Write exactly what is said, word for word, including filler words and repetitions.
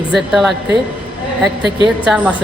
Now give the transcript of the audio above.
এক্সাক্টটা লাগতে এক থেকে চার মাসের।